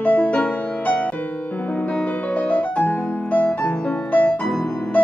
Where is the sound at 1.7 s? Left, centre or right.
Left.